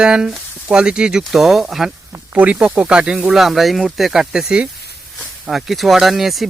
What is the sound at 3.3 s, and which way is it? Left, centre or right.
Speech, centre.